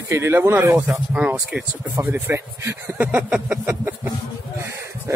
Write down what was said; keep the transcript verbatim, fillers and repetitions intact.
Che gli levo una ruota. Ah no, scherzo, per far vedere freni.